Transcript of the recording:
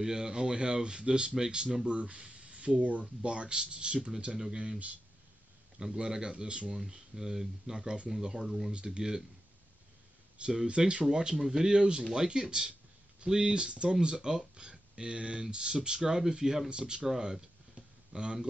Yeah, I only have, this makes number 4 boxed Super Nintendo games. I'm glad I got this one. Knock off one of the harder ones to get. So thanks for watching my videos. Like it, please, thumbs up, and subscribe if you haven't subscribed. I'm